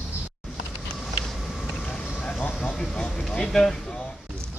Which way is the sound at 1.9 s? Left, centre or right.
Centre.